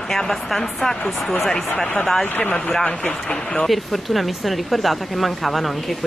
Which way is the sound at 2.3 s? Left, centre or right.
Left.